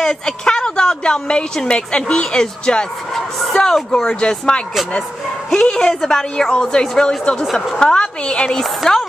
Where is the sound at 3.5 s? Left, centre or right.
Centre.